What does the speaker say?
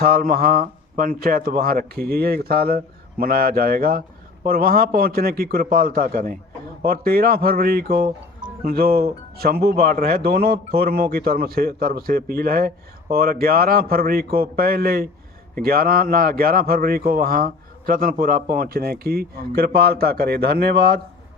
साल महापंचायत वहाँ रखी गई है, एक साल मनाया जाएगा और वहाँ पहुँचने की कृपालता करें। और 13 फरवरी को जो शंभू बॉर्डर है, दोनों फोरमों की तरफ से अपील है। और 11 फरवरी को पहले 11 फरवरी को वहाँ रतनपुरा पहुँचने की कृपालता करें। धन्यवाद।